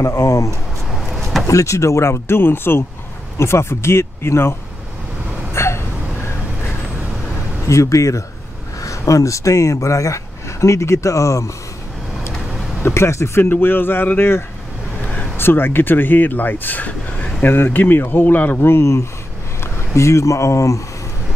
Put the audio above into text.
To let you know what I was doing, so if I forget, you know, you'll be able to understand. But I need to get the plastic fender wells out of there so that I get to the headlights, and it'll give me a whole lot of room to use my